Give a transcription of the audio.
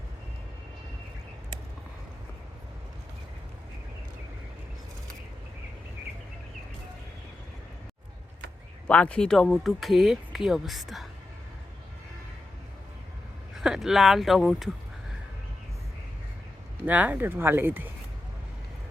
পাখি টমেটো খেয়ে কি অবস্থা, লাল টমেটো। না, এটা ভালোই দেয়।